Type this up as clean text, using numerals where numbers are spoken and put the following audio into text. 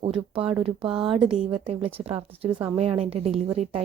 ഒരുപാട് ഒരുപാട് ദൈവത്തെ വിളിച്ച് പ്രാർത്ഥിച്ചൊരു സമയമാണ് എൻ്റെ ഡെലിവറി ടൈം.